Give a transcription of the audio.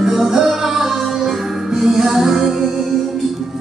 The love I left behind.